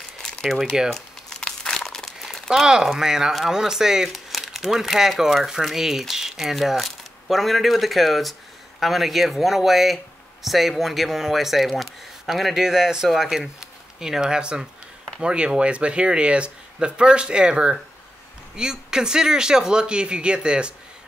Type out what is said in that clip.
Here we go. Oh, man, I want to save one pack art from each. And what I'm going to do with the codes, I'm going to give one away, save one, give one away, save one. I'm going to do that so I can, you know, have some more giveaways. But here it is, the first ever. You consider yourself lucky if you get this.